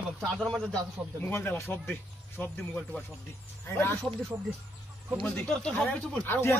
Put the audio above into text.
Charger মার্জার যা আছে সব দে। মোবাইল দেলা সব দে, সব দে, মোবাইল টোবাইল সব দে। সব দে, সব দে, মোবাইল দে। তোর সব কিছু বল।